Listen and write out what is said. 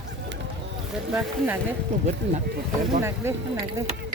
เบิดบ่มันหนักเด้ บ่เบิดมันหนัก มันหนักเด้มันหนักเด้